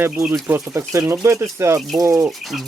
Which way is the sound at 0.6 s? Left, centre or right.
Right.